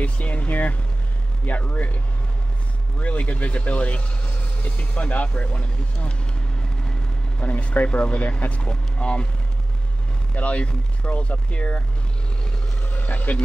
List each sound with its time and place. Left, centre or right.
0.0 s speech: left
3.0 s speech: left
7.3 s speech: left
10.3 s speech: left
12.8 s vehicle: left